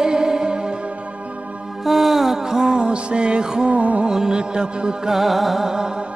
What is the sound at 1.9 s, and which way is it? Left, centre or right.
Music, centre.